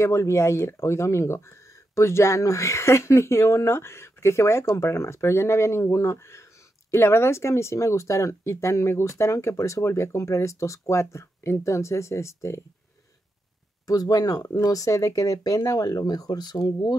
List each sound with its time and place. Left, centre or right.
0.0 s speech: left
13.8 s speech: left